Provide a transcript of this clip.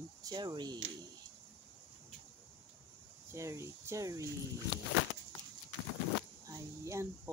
Cherry. Cherry, cherry. Ayan po.